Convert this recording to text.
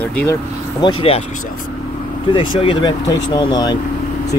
Dealer, I want you to ask yourself, do they show you the reputation online so